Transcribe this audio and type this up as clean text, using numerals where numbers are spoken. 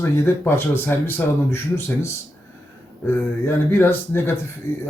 Ve yedek parça ve servis ağını düşünürseniz yani biraz negatif.